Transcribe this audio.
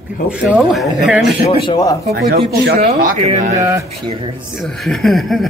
Show and show up. Hopefully people Chuck show and appears.